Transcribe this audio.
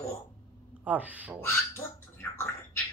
А шо? Что ты мне кричишь?